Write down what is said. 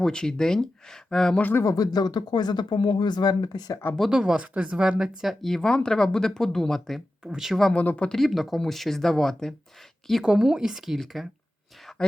Робочий день. Можливо, ви до когось за допомогою звернетеся, або до вас хтось звернеться, і вам треба буде подумати, чи вам воно потрібно комусь щось давати, і кому, і скільки. А